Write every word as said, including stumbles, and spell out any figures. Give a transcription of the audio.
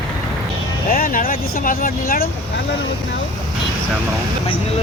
ఏ నడవ తీస్తాం, నిలాడు. చంద్రం.